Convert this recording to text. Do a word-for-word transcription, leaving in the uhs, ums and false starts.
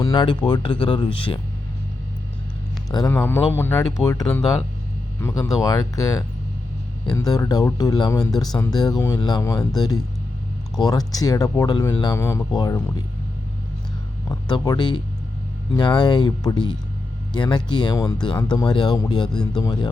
முன்னாடி போயிட்டுருக்கிற ஒரு விஷயம். அதில் நம்மளும் முன்னாடி போயிட்டு இருந்தால் நமக்கு அந்த வாழ்க்கை எந்த ஒரு டவுட்டும் இல்லாமல், எந்த ஒரு சந்தேகமும் இல்லாமல், எந்த ஒரு குறைச்சி எடை போடலும் இல்லாமல் நமக்கு வாழ முடியும். மற்றபடி நான் ஏன் இப்படி, எனக்கு ஏன் வந்து அந்த மாதிரி ஆக முடியாது, இந்த மாதிரி.